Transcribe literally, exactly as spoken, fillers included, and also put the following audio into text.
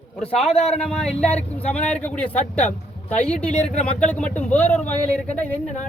ஒரு சாதாரணமா எல்லாருக்கும் சமனா இருக்கக்கூடிய சட்டம் தையிட்டியில் இருக்கிற மக்களுக்கு மட்டும் வேறொரு வகையில் இருக்கின்ற இது என்ன நாடு?